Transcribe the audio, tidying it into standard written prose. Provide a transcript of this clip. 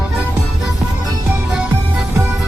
(no speech)